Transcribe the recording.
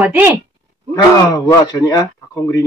Ade. Ua chani a, Takongri.